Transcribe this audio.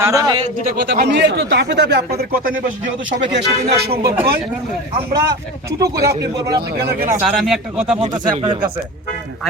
আমি একটু ধাপে ধাপে আপনাদের কথা নেব, যেহেতু সবাইকে একসাথে নেওয়া সম্ভব নয়। আমরা ছোট করে আপনি বলবেন আপনি কেন কেন স্যার, আমি একটা কথা বলতে চাই আপনাদের কাছে।